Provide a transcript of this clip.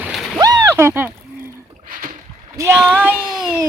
Yay!